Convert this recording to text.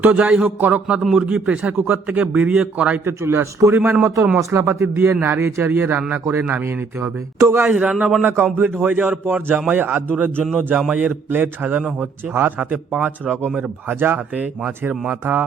তো যাই হোক, করকনাথ মুরগি প্রেসার কুকার থেকে বেরিয়ে কড়াইতে চলে আসে। পরিমাণ মতো মশলাপাতি দিয়ে নাড়িয়ে চাড়িয়ে রান্না করে নামিয়ে নিতে হবে। তো গাইস, রান্না বান্না কমপ্লিট হয়ে যাওয়ার পর জামাই আদরের জন্য জামাইয়ের প্লেট সাজানো হচ্ছে। ভাত, সাথে 5 রকমের ভাজা, সাথে মাছের মাথা,